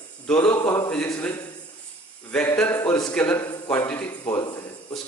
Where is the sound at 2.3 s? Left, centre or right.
Centre.